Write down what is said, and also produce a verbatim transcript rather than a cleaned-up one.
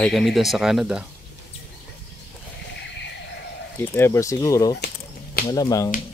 Kami doon sa Canada. If ever siguro, malamang.